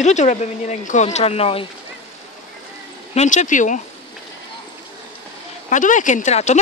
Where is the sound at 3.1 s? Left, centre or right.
Left.